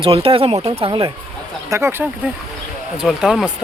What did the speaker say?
झोलता असा मोठा चांगला आहे. दाखव अक्षय, किती झोलतावर मस्त.